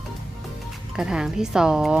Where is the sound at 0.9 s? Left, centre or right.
Centre.